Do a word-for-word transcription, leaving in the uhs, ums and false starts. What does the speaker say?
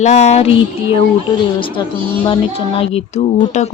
ಎಲ್ಲ ರೀತಿಯ ಊಟದ ವ್ಯವಸ್ಥೆ ತುಂಬಾ ಚೆನ್ನಾಗಿತ್ತು. ಊಟ.